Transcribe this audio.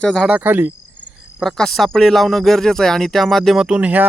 झाडाखाली प्रकाश सापळे लावणं गरजेचं आहे आणि त्या माध्यमातून ह्या.